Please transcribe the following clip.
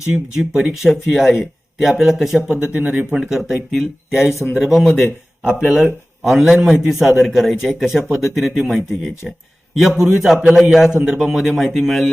जी परीक्षा फी आहे ती आपल्याला कशा पद्धतीने रिफंड करता येतील, त्याही संदर्भामध्ये आपल्याला ऑनलाईन माहिती सादर करायची आहे. कशा पद्धतीने ती माहिती घ्यायची आहे, यापूर्वीच आपल्याला या संदर्भामध्ये माहिती मिळाली.